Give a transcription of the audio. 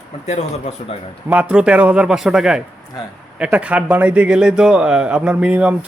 মানে 13,500 টাকা এটা। মাত্র 13,500 টাকায়? হ্যাঁ। একটা খাট বানাইতে গেলেই তো আপনার মিনিমাম।